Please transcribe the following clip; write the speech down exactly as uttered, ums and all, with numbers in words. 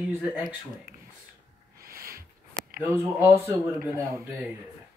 Use the X-Wings. Those will also would have been outdated.